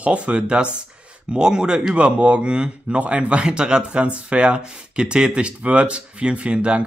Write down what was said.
Hoffe, dass morgen oder übermorgen noch ein weiterer Transfer getätigt wird. Vielen, vielen Dank.